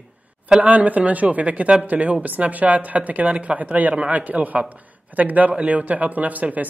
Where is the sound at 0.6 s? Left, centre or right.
Right.